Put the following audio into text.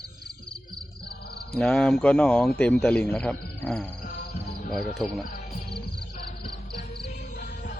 น้ำก็นองเต็มตลิ่งแล้วครับ ลอยกระทงแล้ว